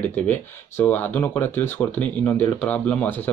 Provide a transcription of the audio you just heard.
ಹಿಡಿತೀವಿ. So ಅದನ್ನು ಕೂಡ ತಿಳಿಸ್ಕೊಡ್ತೀನಿ. ಇನ್ನೊಂದೆರಡು ಪ್ರಾಬ್ಲಮ್.